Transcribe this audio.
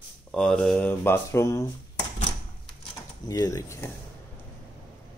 और बाथरूम ये देखिए।